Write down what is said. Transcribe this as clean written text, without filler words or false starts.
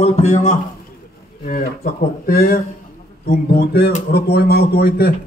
Phei anga chakawk te, tumbu te, rawtuai mautuai te.